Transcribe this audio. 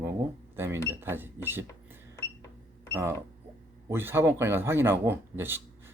거고, 그 다음에 이제 다시 54번까지 가서 확인하고 이제.